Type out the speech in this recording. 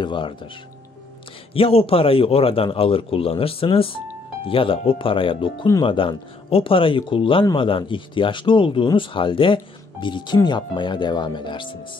Vardır. Ya o parayı oradan alır kullanırsınız ya da o paraya dokunmadan, o parayı kullanmadan ihtiyaçlı olduğunuz halde birikim yapmaya devam edersiniz.